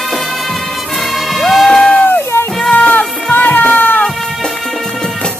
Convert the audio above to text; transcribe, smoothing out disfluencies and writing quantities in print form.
Woo! Yay, girls! Smile!